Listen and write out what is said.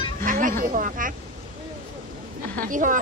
ครั้งละกี่ห่อคะ กี่ห่อ